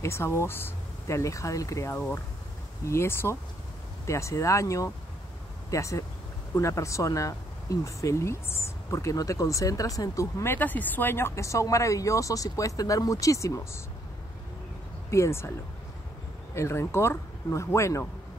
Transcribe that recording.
Esa voz te aleja del Creador y eso te hace daño, te hace una persona infeliz porque no te concentras en tus metas y sueños, que son maravillosos y puedes tener muchísimos. Piénsalo. El rencor no es bueno.